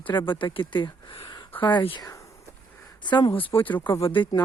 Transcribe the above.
Треба так іти. Хай сам Господь руководить.